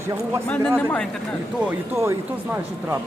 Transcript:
Я голова У мене сільради, немає інтернету. І то знаю, що трапилося.